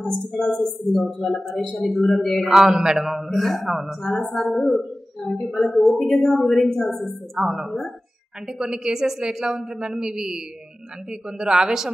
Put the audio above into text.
కష్టపడాల్సి వస్తుంది కావచ్చు వాళ్ళ పరేషాన్ని దూరం చేయడం. అవును మేడం, అవును అవును. చాలా సార్లు అంటే వాళ్ళకు ఓపికగా వివరించాల్సి వస్తుంది. అవును. అంటే కొన్ని కేసెస్లో ఎట్లా ఉంటుంది మేడం, ఇవి అంటే కొందరు ఆవేశం.